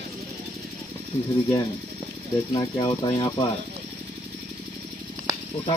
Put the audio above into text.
तीसरी गेंद, देखना क्या होता है यहाँ पर। उठा।